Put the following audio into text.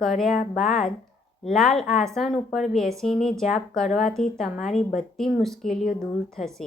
કર્યા બાદ લાલ આસન ઉપર બેસીને જાપ કરવાથી તમારી બધી મુશ્કેલીઓ દૂર થશે.